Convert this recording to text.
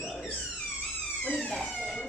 What is best things?